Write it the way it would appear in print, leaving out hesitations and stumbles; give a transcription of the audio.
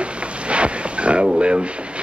I'll live.